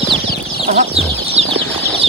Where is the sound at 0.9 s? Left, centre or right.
Right.